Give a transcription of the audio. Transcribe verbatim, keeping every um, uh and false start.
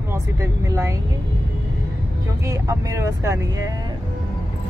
मौसी तक मिलाएंगे, क्योंकि अब मेरे बस का नहीं है।